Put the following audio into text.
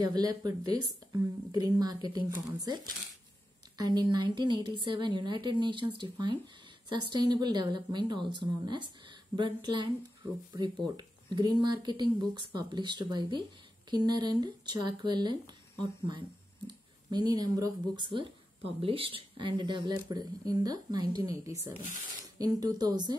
Developed this green marketing concept. And in 1987, United Nations defined sustainable development, also known as Brundtland Report. Green marketing books published by the Kinner and Jackwell and Ottman. Many number of books were published and developed in the 1987. In 2000.